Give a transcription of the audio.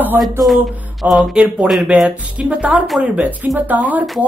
হয়তো এর পরের ব্যাচ কিংবা তার পরের ব্যাচ কিংবা তার।